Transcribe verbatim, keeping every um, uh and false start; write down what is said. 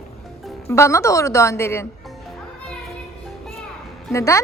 Bana doğru dön Derin. Neden?